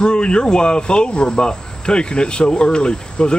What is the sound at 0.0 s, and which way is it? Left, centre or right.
Speech, left.